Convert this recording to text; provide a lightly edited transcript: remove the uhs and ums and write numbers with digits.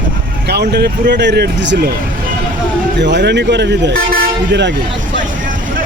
কাউন্টারে পুরোটাই রেট দিছিল, এই হয়রানি করে বিদায় ঈদের আগে।